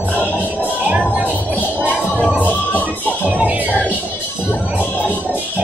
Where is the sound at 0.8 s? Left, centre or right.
Right.